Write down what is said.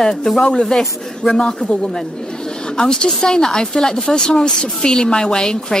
The role of this remarkable woman. I was just saying that I feel like the first time I was feeling my way and creating.